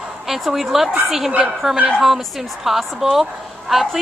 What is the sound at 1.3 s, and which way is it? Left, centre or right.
Speech, right.